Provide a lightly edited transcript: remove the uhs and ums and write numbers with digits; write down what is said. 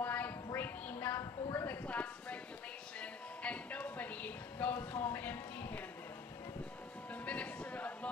Bring enough for the class regulation, and nobody goes home empty-handed. The Minister of